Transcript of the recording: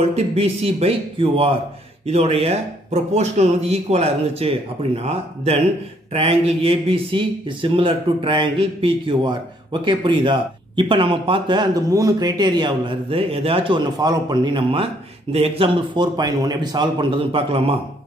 BC by QR. இதோடைய proportional வந்து ஈக்குவலாக இருந்துச்சு அப்படின்னா then triangle ABC is similar to triangle PQR. Okay, புரியுதா? இப்போ நம்ம பார்த்த அந்த மூணு க்ரைட்டேரியாவில் இருந்து ஏதாச்சும் ஒன்று ஃபாலோ பண்ணி நம்ம இந்த எக்ஸாம்பிள் 4.1 எப்படி சால்வ் பண்ணுறதுன்னு பார்க்கலாமா?